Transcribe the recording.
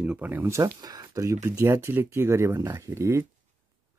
दिनुपर्ने हुन्छ। तर यो विद्यार्थीले के गरे भन्दाखेरि।